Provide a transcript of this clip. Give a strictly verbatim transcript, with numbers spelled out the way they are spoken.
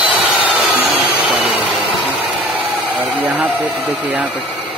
अपना चालू हो जाएगा। और यहाँ पे देखिए, यहाँ पे।